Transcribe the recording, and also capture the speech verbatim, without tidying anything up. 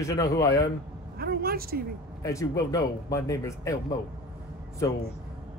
You should know who I am. I don't watch T V. As you well know, my name is Elmo. So,